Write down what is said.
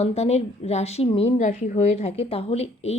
সন্তানের রাশি মীন রাশি হয়ে থাকে, তাহলে এই